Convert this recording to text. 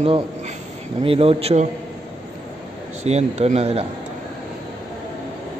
De 1800 en adelante.